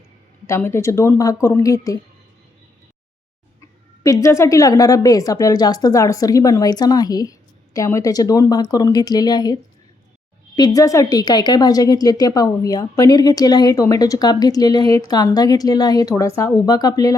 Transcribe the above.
त्यामुळे त्याचे दोन भाग करून घेते. पिझ्झासाठी लागणारा बेस आपल्याला जास्त जाडसरही बनवायचा नाही, त्यामुळे त्याचे दोन भाग करून घेतलेले आहेत. पिझ्झासाठी काय काय भाज्या घेतल्या ते पाहूया. पनीर घेतलेलं आहे, टोमॅटोचे काप घेतलेले आहेत, कांदा घेतलेला आहे, थोडासा उभा कापलेला.